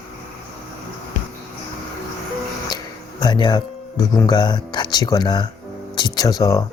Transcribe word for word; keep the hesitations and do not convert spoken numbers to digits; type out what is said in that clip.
만약 누군가 다치거나 지쳐서.